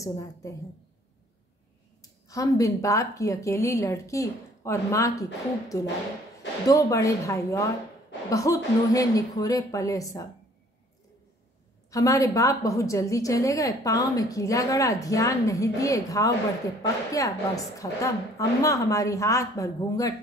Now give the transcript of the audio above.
सुनाते हैं। हम बिन बाप की अकेली लड़की और माँ की खूब दुलारी, दो बड़े भाई और बहुत नोहे निखोरे पले सब। हमारे बाप बहुत जल्दी चले गए, पाँव में कीला गड़ा, ध्यान नहीं दिए, घाव बढ़ के पक गया, बस खत्म। अम्मा हमारी हाथ भर घूंघट।